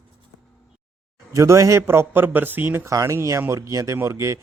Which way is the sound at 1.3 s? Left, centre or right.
Right.